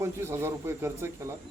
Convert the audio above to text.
25,000 रुपये खर्च केला.